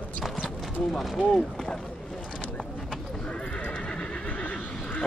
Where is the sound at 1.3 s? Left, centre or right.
Centre.